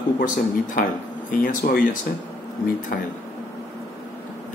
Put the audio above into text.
લખવું પડશે મિથાઇલ. અહીંયા શું આવી જશે? મિથાઇલ.